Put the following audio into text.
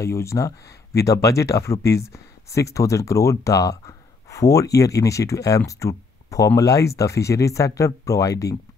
Yojana with a budget of rupees 6,000 crore. The 4-year initiative aims to formalize the fisheries sector, providing